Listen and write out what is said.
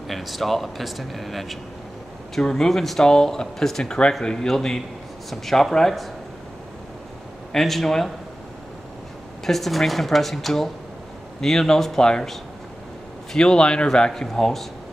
And install a piston in an engine. To remove and install a piston correctly, you'll need some shop rags, engine oil, piston ring compressing tool, needle nose pliers, fuel liner vacuum hose.